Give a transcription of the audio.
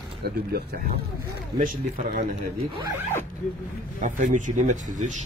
La doublure تاعها ماشي اللي فرغانه هذيك، la fermeture اللي ما تفزش.